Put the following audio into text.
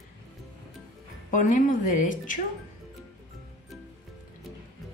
Ponemos derecho.